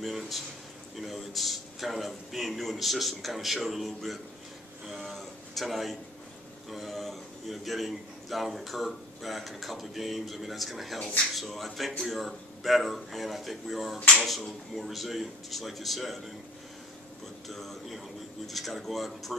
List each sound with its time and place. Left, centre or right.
0.0 s a man's voice: centre
4.8 s a sound: centre
6.7 s a man's voice: centre
17.5 s a man's voice: centre